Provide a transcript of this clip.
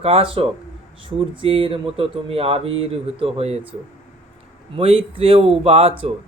প্রকাশক সূর্যের মতো তুমি আবির্ভূত হয়েছ। মৈত্রেয় উবাচ।